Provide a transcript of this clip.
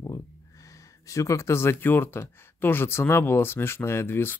Будет. Все как-то затерто. Тоже цена была смешная, 200.